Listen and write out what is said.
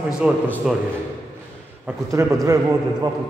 Iz ove prostorije. Ako treba dve vode, dva puta.